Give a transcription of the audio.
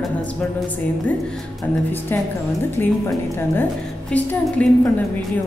ஹஸ்பண்டும் சேர்ந்து அந்த ஃபிஷ் டேங்கை வந்து க்ளீன் பண்ணிட்டாங்க. Fish tank clean பண்ண வீடியோ.